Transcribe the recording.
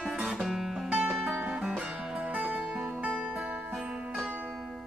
(no speech)